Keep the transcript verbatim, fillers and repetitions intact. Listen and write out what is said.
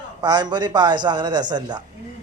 പഴംപൊരി പായസം അങ്ങനെ രസമില്ല.